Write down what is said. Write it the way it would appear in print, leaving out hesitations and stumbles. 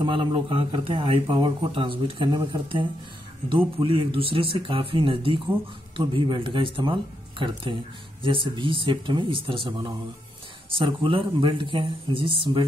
इस्तेमाल हम लोग कहाँ करते हैं? हाई पावर को ट्रांसमिट करने में करते हैं। दो पुली एक दूसरे से काफी नजदीक हो तो भी बेल्ट का इस्तेमाल करते हैं, जैसे वी शेप्ड में इस तरह से बना होगा। सर्कुलर बेल्ट क्या है? जिस बेल्ट